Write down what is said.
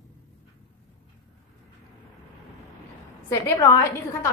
เสร็จเรียบร้อยนี่คือขั้นตอน